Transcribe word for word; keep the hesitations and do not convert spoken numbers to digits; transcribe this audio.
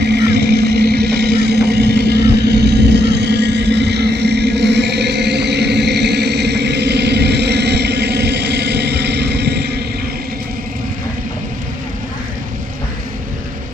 (no speech)